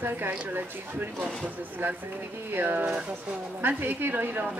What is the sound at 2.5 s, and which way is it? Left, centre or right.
Speech, right.